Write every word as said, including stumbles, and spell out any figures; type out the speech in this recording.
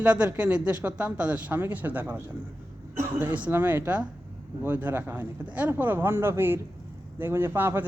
মহিলাদেরকে নির্দেশ করতাম তাদের স্বামীকে সেজদা করার জন্য, কিন্তু ইসলামে এটা বৈধ রাখা হয়নি। কিন্তু এরপরে ভণ্ড পীর দেখবেন যে পা পাতে।